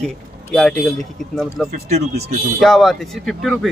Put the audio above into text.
ये आर्टिकल देखिए कितना मतलब 50 रुपीज के झुमका। क्या बात है, सिर्फ 50 रुपीज।